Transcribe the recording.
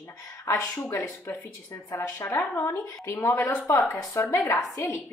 Asciuga le superfici senza lasciare arroni, rimuove lo sporco e assorbe grassi e liquidi.